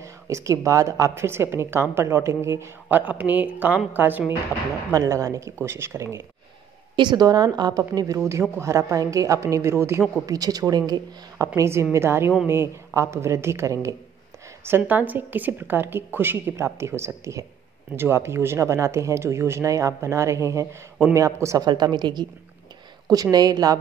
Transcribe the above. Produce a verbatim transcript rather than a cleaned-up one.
इसके बाद आप फिर से अपने काम पर लौटेंगे और अपने काम काज में अपना मन लगाने की कोशिश करेंगे। इस दौरान आप अपने विरोधियों को हरा पाएंगे, अपने विरोधियों को पीछे छोड़ेंगे, अपनी जिम्मेदारियों में आप वृद्धि करेंगे। संतान से किसी प्रकार की खुशी की प्राप्ति हो सकती है। जो आप योजना बनाते हैं, जो योजनाएं आप बना रहे हैं, उनमें आपको सफलता मिलेगी। कुछ नए लाभ।